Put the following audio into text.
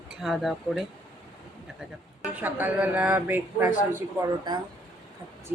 খাওয়া দাওয়া করে দেখা যাক। সকালবেলা ব্রেকফাস্ট হয়েছে পরোটা খাচ্ছি।